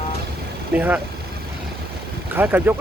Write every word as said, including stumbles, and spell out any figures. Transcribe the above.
นี่ฮะ คล้ายกับยก